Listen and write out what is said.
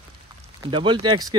Double tax के।